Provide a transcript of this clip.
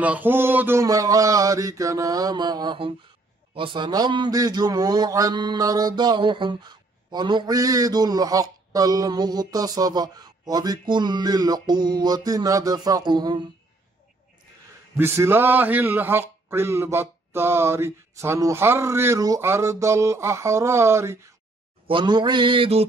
نخوض معاركنا معهم وسنمضي جموعا نردعهم ونعيد الحق المغتصب وبكل القوة ندفعهم. بسلاح الحق البتار سنحرر أرض الأحرار ونعيد.